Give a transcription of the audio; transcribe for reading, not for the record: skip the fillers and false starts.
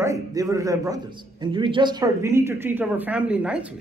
Right, they were their brothers. And we just heard we need to treat our family nicely.